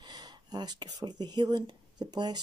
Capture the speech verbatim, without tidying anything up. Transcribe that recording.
I ask you for the healing, the blessing.